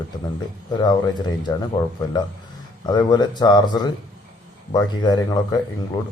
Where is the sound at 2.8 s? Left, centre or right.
Centre.